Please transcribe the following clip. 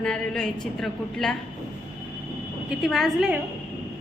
आलेलो आहे चित्रकूटला. किती वाजले हो?